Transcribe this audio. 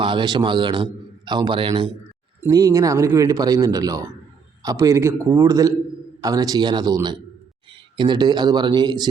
ആവേശമാകുകയാണ്. അവൻ പറയാണ്, നീ ഇങ്ങനെ അവനക്ക് വേണ്ടി പറയുന്നുണ്ടല്ലോ, അപ്പോൾ എനിക്ക് കൂടുതൽ അവനെ ചെയ്യാനാണ് തോന്നുന്നത്. എന്നിട്ട് അത് പറഞ്ഞ്.